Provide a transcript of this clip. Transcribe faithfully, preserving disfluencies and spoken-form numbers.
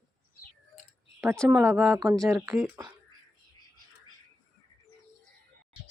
பச்சை மிளகா கொஞ்சம் இருக்குது.